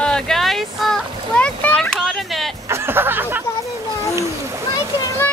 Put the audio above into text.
Guys, Where's that? I caught a net. I got a net. My turn, my